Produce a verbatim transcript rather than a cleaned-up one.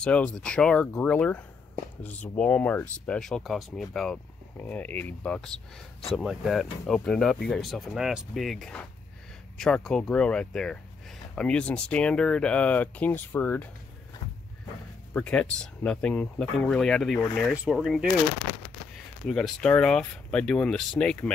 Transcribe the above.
Ourselves the Char-Griller. This is a Walmart special. Cost me about eh, eighty bucks, something like that. Open it up, you got yourself a nice big charcoal grill right there. I'm using standard uh, Kingsford briquettes. Nothing, nothing really out of the ordinary. So what we're gonna do is we gotta start off by doing the snake method.